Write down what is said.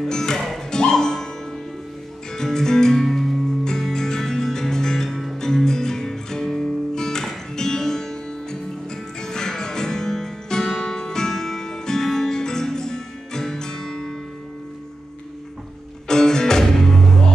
(no speech)